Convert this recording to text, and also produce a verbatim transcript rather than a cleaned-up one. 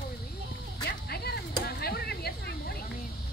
Yeah, I got them. I ordered them yesterday morning.